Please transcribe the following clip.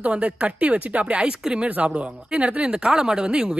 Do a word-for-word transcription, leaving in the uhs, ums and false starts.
வந்து கட்டி வச்சுட்டு அப்படியே ஐஸ்கிரீமே சாப்பிடுவாங்க. அதே நேரத்தில் இந்த காளை மாடு வந்து இவங்க.